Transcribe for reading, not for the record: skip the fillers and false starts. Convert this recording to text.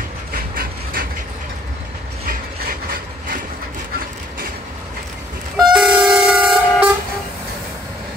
(no speech)